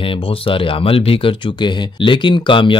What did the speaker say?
हैं, बहुत सारे अमल भी कर चुके हैं, लेकिन कामयाबी।